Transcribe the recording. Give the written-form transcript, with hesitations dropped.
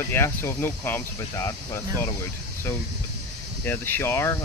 But yeah, so I've no qualms about that, but I thought I would. So yeah, the shower.